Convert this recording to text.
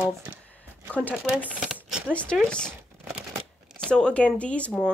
Of contact lens blisters. So again, these ones.